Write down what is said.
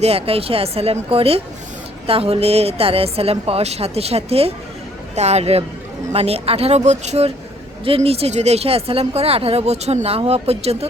একা এসে অ্যাসাইলাম করে তাহলে তার অ্যাসাইলাম পাওয়ার সাথে সাথে তার মানে 18 বছরের নিচে যদি এসে অ্যাসাইলাম করে, 18 বছর না হওয়া পর্যন্ত।